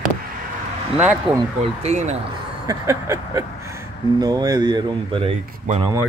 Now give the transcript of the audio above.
Nacon, cortina. No me dieron break. Bueno, vamos a ver.